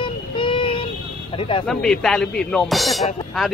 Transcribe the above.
อันนี้แต่ นั่นบีบแต่หรือบีบนม